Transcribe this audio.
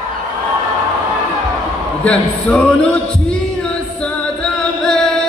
Again, sono Gino Sadame.